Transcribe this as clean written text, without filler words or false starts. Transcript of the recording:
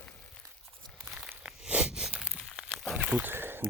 А тут.